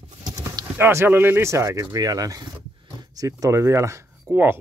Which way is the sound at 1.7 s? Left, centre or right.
Right.